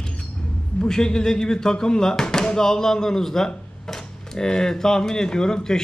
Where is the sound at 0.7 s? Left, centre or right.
Centre.